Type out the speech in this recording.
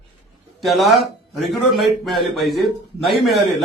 त्याला regular light मिळाले पाहिजेत. नाही मिळाले.